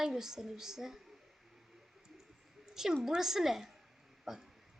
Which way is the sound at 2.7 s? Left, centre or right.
Centre.